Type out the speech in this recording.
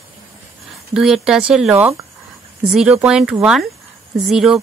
দুইয়েরটা আছে লগ 0.1 0।